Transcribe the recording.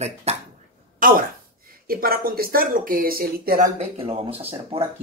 Rectángulo. Ahora, y para contestar lo que es el literal B, que lo vamos a hacer por aquí.